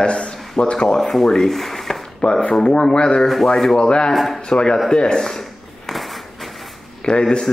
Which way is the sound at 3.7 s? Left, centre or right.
Left.